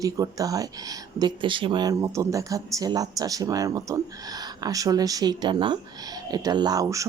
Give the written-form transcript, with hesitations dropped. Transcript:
করতে হয়। দেখতে সেমাইয়ের মতন দেখাচ্ছে, লাচ্চা সেমাইয়ের মতন, আসলে সেইটা না, এটা লাউ।